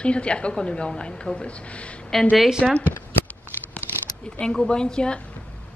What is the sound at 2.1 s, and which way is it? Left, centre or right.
Speech, centre.